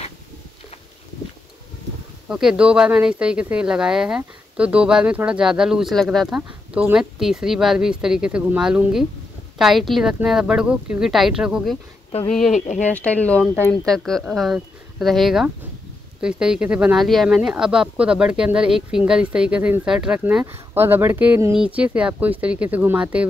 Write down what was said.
Okay, 2 बार मैंने इस तरीके से लगाया है, तो 2 बार में थोड़ा ज़्यादा लूज लग रहा था, तो मैं तीसरी बार भी इस तरीके से घुमा लूँगी। टाइटली रखना है रबड़ को, क्योंकि टाइट रखोगे तभी ये hair style long time तक रहेगा। तो इस तरीके से बना लिया है मैंने। अब आपको रबड़ के अंदर एक फिंगर इस तरीके से इंसर्ट रखना है और रबड़ के नीचे से आपको इस तरीके से घुमाते हुए।